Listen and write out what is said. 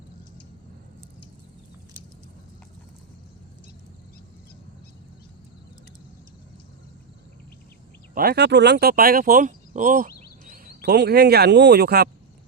ไปครับรุ่นหลังต่อไปครับผม โอ้ ผมก็แห้งหยานงูอยู่ครับ